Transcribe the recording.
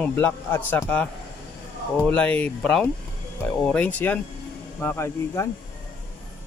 Black at saka kulay brown, kay orange yan mga kaibigan.